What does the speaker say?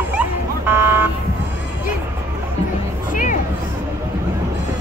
Sheriff's.